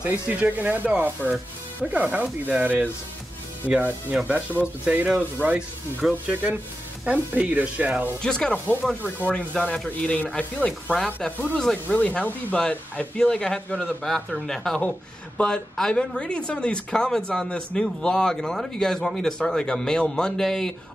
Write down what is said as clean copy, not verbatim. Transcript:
Tasty Chicken had to offer. Look how healthy that is. You got, you know, vegetables, potatoes, rice, grilled chicken, and pita shell. Just got a whole bunch of recordings done after eating. I feel like crap. That food was like really healthy, but I feel like I have to go to the bathroom now. But I've been reading some of these comments on this new vlog, and a lot of you guys want me to start like a Mail Monday.